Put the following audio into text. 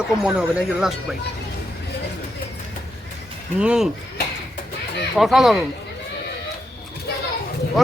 এরকম মনে হবে না। এই লাস্ট বাইট। অসাধারণ।